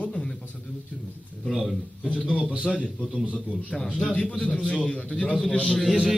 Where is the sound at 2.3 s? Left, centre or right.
Right.